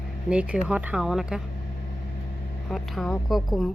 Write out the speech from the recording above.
นี่คือ hothouse นะคะ hothouse ควบคุม